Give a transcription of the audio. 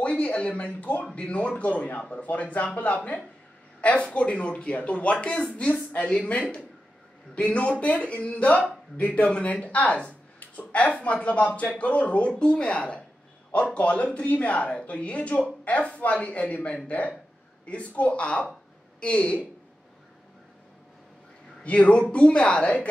कोई भी एलिमेंट को डिनोट करो यहां पर, फॉर एग्जांपल आपने F को डिनोट किया, तो what is this element denoted in the determinant as? So F मतलब आप चेक करो रो 2 में आ रहा है और कॉलम 3 में आ रहा है, तो ये जो F वाली एलिमेंट है इसको आप A, ये रो 2 में आ रहा है।